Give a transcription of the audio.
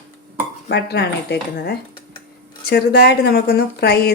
ബട്ടറാണ് ഇട്ടേക്കുന്നത്. ചെറുതായിട്ട് നമുക്കൊന്ന് ഫ്രൈ.